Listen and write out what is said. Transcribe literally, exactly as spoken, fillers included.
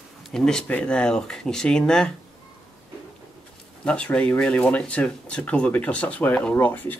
In this bit there, look, can you see in there? That's where you really want it to, to cover, because that's where it'll rot if it's